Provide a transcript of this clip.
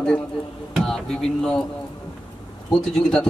আমাদের বিভিন্ন প্রতিযোগিতা।